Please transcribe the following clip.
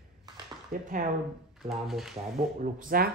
Tiếp theo là một cái bộ lục giác.